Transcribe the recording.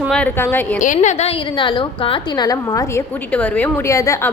இருக்காங்க. என்னதான் இருந்தாலும் கார்த்தினால மாரியை கூட்டிட்டு வரவே முடியாது.